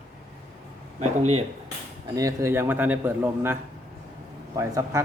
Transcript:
ไม่ต้องรีบ อันนี้คือยังไม่ทันได้เปิดลมนะ ปล่อยสักพัก